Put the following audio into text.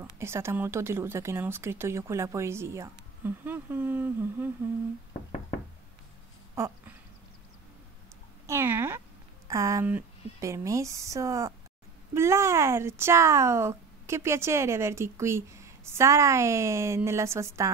È stata molto delusa che non ho scritto io quella poesia. Oh. Permesso. Blair, ciao! Che piacere averti qui. Sara è nella sua stanza.